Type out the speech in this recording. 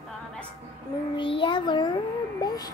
The best movie ever. Best.